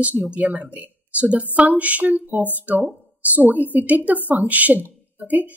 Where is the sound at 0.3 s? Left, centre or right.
Right.